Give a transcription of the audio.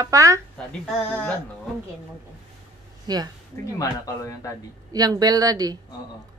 Apa? Tadi betulan loh. Mungkin, mungkin. Ya. Itu gimana kalau yang tadi? Yang bel tadi. Oh.